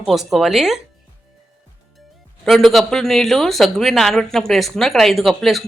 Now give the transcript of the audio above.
పోసుకోవాలి. 2 కప్పులు నీళ్లు సగ్గుబియ్యం నానబెట్టినప్పుడు వేసుకున్నా, ఇక్కడ 5 కప్పులు వేసుకుంటే.